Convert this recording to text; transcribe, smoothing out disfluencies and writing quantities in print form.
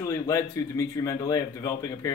Led to Dmitri Mendeleev developing a